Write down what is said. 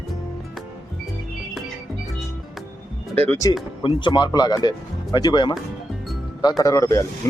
అంటే రుచి కొంచెం మార్పులాగా అంతే. మజ్జిగ పోయామా, తర్వాత కట్టెలు కూడా పోయాలి.